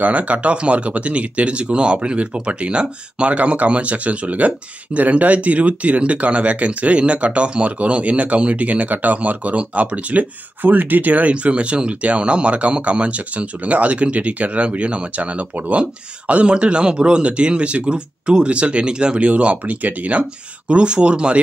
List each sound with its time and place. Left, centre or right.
0.0 s speech: right